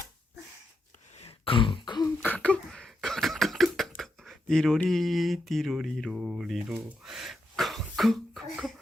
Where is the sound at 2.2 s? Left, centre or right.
Left.